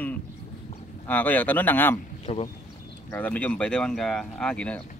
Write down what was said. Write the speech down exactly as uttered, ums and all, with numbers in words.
อ่าก็อยากตะนุนนางงาม ครับผม ก็ท่านผู้ชมไปได้วันก็อากินนะครับ